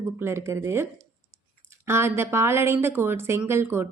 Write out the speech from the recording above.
புக்கில் இருக்கிறது. அந்த பாழடைந்த செங்கல்.